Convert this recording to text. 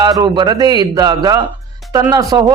ಯಾರೂ ಬರದೇ ಇದ್ದಾಗ ತನ್ನ.